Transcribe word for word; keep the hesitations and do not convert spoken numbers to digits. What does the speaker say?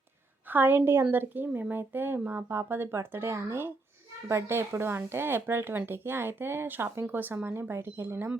Hi అండి అందరికీ. మేమైతే మా పాపది బర్త్డే అని, బర్త్డే ఎప్పుడు అంటే ఏప్రిల్ ట్వంటీకి. అయితే షాపింగ్ కోసం అని బయటికి వెళ్ళినాం.